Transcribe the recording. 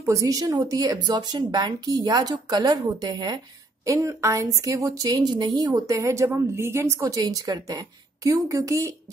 Position होती है absorption band की या जो कलर होते हैं इन आयंस के, वो चेंज नहीं होते हैं जब हम लिगेंड्स को चेंज करते हैं। क्यों? क्योंकि